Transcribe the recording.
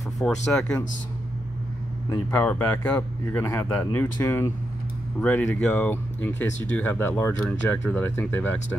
For 4 seconds, then you power it back up. You're gonna have that NuTune ready to go in case you do have that larger injector that I think they've accidentally.